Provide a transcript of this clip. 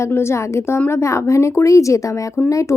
লাগলো যে আগে তো আমরা ভ্যানে করেই যেতাম, এখন নয়।